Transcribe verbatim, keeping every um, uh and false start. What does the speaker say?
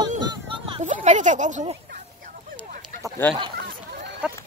Tôi vứt máy điện thoại của ông xuống. Đây.